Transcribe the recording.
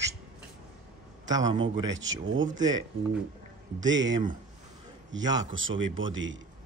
Šta vam mogu reći? Ovde u DM-u jako su ovi body.